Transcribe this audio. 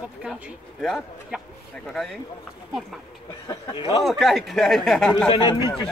Op vakantie. Ja? Ja. En waar ga je heen? Portmarkt. Oh, kijk. Ja. We zijn net niet.